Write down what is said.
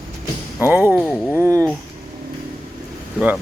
Oh. Coba.